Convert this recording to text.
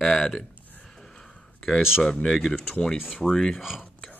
added. Okay, so I have negative 23. Oh,